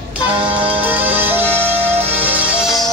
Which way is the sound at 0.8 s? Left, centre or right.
Centre.